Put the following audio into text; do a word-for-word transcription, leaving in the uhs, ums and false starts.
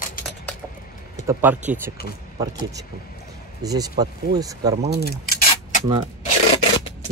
Это паркетиком, паркетиком. Здесь под пояс, карманы на.